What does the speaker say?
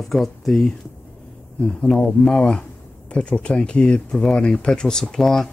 I've got the an old mower petrol tank here providing a petrol supply.